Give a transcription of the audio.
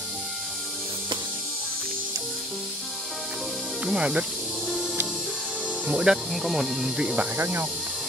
Đúng là đất, mỗi đất cũng có một vị vải khác nhau.